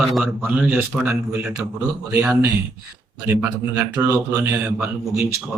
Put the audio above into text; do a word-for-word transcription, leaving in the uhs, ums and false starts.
వారు వారు పనులు చేసుకోవడానికి వెళ్ళేటప్పుడు ఉదయాన్నే మరి పదకొండు గంటల లోపులోనే పనులు ముగించుకోవాలి.